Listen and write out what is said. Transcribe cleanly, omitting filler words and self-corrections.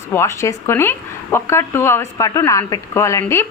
Wash చేసుకొని ఒక 2 hours పాటు నానబెట్టుకోవాలండి.